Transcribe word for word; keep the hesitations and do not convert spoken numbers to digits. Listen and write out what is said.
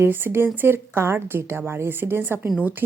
রেসিডেন্সের card যেটা বা residence আপনি নথি।